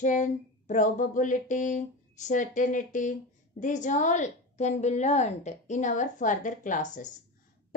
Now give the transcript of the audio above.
Probability, certainty, these all can be learned in our further classes.